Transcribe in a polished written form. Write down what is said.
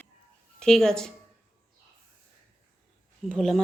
ঠিক আছে। ভোলা।